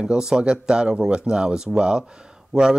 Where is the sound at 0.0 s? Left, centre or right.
Centre.